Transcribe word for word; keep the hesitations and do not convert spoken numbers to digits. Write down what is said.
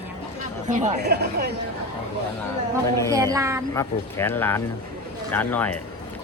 มาผูกแขนหลาน มาผูกแขนหลานหลานน้อย